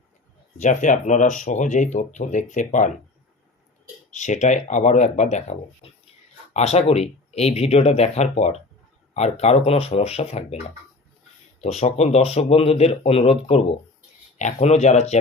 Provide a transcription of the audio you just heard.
যাতে আপনারা সহজেই তথ্য দেখতে পান, সেটাই আবারও একবার দেখাবো। আশা করি এই ভিডিওটা দেখার পর আর কারো কোনো সমস্যা থাকবে না। তো সকল দর্শক বন্ধুদের অনুরোধ করব, এখনও যারা